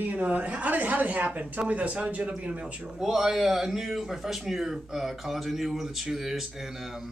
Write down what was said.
Being how did it happen? Tell me this. How did you end up being a male cheerleader? Well, I knew my freshman year of college, I knew one of the cheerleaders, and